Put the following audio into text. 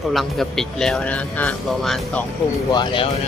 กำลังจะปิดแล้วนะฮะประมาณ2 ทุ่มกว่าแล้วนะ